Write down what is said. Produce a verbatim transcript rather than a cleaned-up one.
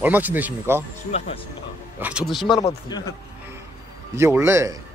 얼마치 내십니까? 십만 원, 십만 원. 아, 저도 십만 원 받았습니다. 이게 원래.